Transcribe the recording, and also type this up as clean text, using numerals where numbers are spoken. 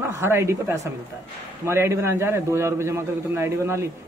हर ID पे पैसा मिलता है। तुम्हारी आईडी बनाने जा रहे हैं, 2000 रुपये जमा करके तुमने आईडी बना ली।